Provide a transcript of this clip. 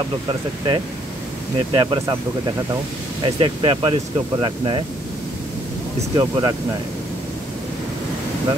आप लोग कर सकते हैं। मैं पेपर से आप लोग को दिखाता हूँ। ऐसे एक पेपर इसके ऊपर रखना है, इसके ऊपर रखना है।